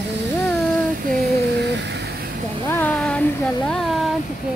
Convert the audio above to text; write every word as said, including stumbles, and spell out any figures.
Okey. Jalan, jalan. Okey.